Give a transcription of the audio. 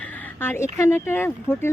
আর এখানে একটা হোটেল।